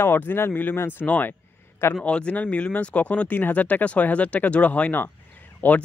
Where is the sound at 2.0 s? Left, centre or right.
Centre.